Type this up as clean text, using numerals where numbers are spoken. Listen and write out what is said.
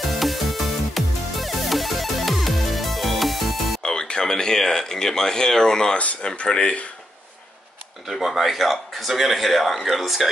I would come in here and get my hair all nice and pretty and do my makeup because I'm going to head out and go to the skate